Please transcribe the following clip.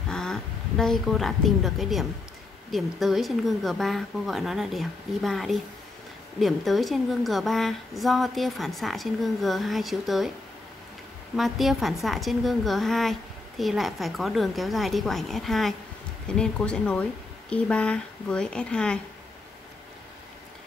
Đây cô đã tìm được cái điểm tới trên gương G3, cô gọi nó là điểm I3 đi. Điểm tới trên gương G3 do tia phản xạ trên gương G2 chiếu tới. Mà tia phản xạ trên gương G2 thì lại phải có đường kéo dài đi qua ảnh S2. Thế nên cô sẽ nối I3 với S2.